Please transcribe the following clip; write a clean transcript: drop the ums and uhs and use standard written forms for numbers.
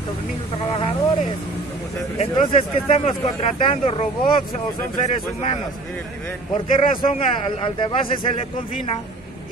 Mil trabajadores. Entonces, ¿qué estamos contratando? ¿Robots o son seres humanos? ¿Por qué razón al de base se le confina?